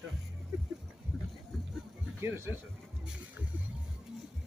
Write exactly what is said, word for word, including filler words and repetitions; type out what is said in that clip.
¿Quieres eso?